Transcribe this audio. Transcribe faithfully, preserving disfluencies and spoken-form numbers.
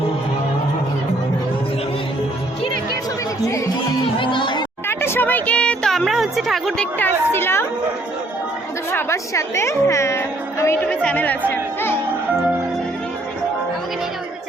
কি রে, কে ছবি দিচ্ছে? টাটা সবাইকে। তো আমরা হচ্ছে ঠাকুর দেখতে আসছিলাম তো সবার সাথে। হ্যাঁ, আমি ইউটিউবে চ্যানেল আছে। আমাকে নিয়ে যাও।